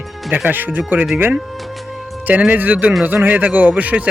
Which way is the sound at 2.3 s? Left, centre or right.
Right.